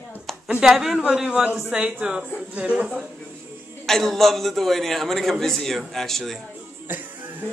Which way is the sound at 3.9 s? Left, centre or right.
Centre.